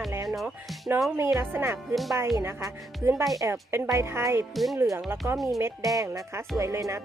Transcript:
แล้วเนาะน้องมีลักษณะพื้นใบนะคะ พื้นใบเป็นใบไทยพื้นเหลืองแล้วก็มีเม็ดแดงนะคะ สวยเลยนะ